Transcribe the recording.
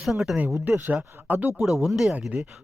ಸಂಘಟನೆಯ ಉದ್ದೇಶ ಅದು ಕೂಡ ಒಂದೇ ಆಗಿದೆ.